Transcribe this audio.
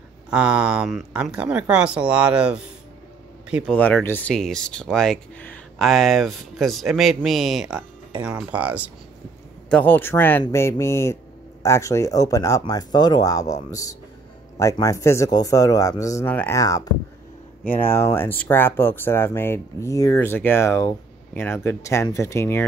I'm coming across a lot of people that are deceased. Like, because it made me, hang on, pause. The whole trend made me actually open up my photo albums, like my physical photo albums. This is not an app, and scrapbooks that I've made years ago, good 10, 15 years.